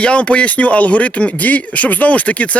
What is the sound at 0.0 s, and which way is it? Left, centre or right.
Speech, left.